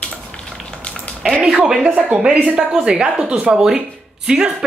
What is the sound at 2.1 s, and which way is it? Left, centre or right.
Speech, right.